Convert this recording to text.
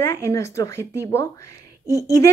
En nuestro objetivo y